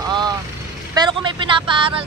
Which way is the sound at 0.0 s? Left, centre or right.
Centre.